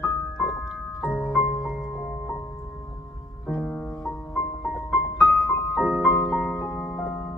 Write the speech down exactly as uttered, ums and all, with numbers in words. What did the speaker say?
(no speech)